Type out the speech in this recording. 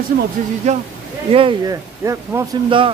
말씀 없으시죠? 예, 예. 예, 고맙습니다.